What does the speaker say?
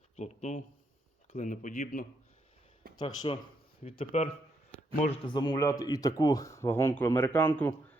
Вплотну, клиноподібно. Так що відтепер можете замовляти і таку вагонку американку.